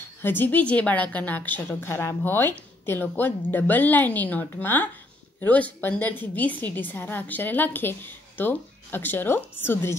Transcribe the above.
હજી બી જે બાળકોના અક્ષરો ખરાબ હોય તે લોકો ડબલ લાઇનની નોટમાં રોજ 15થી 20 લીટી સારા અક્ષરે લખે તો અક્ષરો સુધરી.